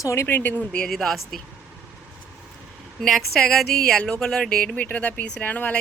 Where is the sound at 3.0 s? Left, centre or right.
Centre.